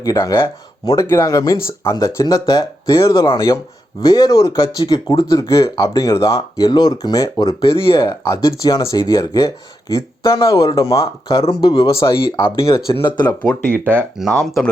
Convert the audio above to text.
முடக்கிட்டாங்க. முடக்கிறாங்க means அந்த சின்னத்தை தேர்தல் ஆணையம் வேறொரு கட்சிக்கு கொடுத்துருக்கு அப்படிங்கிறது தான் எல்லோருக்குமே ஒரு பெரிய அதிர்ச்சியான செய்தியாக இருக்குது. இத்தனை வருடமாக கரும்பு விவசாயி அப்படிங்கிற சின்னத்தில் போட்டியிட்ட நாம் தமிழர்.